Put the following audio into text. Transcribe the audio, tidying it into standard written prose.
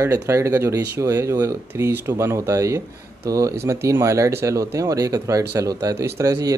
एथ्राइड का जो रेशियो है जो 3:1 होता है ये, तो इसमें 3 माइलॉइड सेल होते हैं और एक एथ्राइड सेल होता है। तो इस तरह से ये।